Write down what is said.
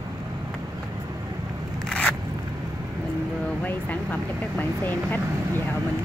Mình vừa quay sản phẩm cho các bạn xem, khách vào mình.